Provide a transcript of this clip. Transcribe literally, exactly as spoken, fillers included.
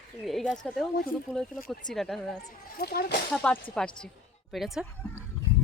এই গাছটাতেও শুধু ফুল হয়েছিল, কচ্চি ডাঁটা হয়ে আছে। হ্যাঁ, পারছি পারছি, পেরেছে।